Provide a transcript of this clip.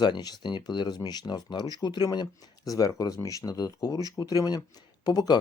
Задній частині пили розміщена основна ручка утримання, зверху розміщена додаткова ручка утримання, по боках.